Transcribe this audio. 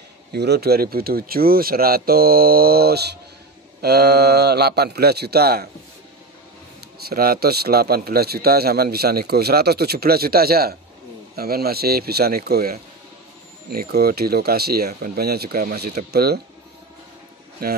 Euro 2007 118 juta. 118 juta sampean bisa nego. 117 juta aja. Sampean masih bisa nego ya. Nego di lokasi ya. Ban-bannya juga masih tebel. Nah,